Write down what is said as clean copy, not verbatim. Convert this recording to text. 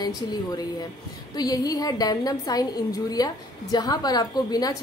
Financially हो रही है। तो यही है डैमनम साइन इंजूरिया, जहां पर आपको बिना